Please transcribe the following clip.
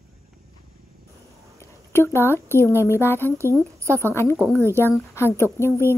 Trước đó, chiều ngày 13 tháng 9, sau phản ánh của người dân, hàng chục nhân viên.